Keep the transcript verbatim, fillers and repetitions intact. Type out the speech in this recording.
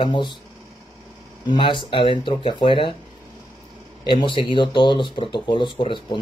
Estamos más adentro que afuera. Hemos seguido todos los protocolos correspondientes.